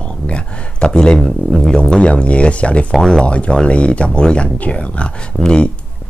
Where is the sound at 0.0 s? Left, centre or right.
Left.